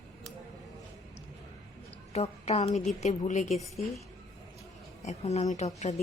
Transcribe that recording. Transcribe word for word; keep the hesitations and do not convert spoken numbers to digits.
টকটা আমি দিতে ভুলে গেছি, এখন আমি টকটা।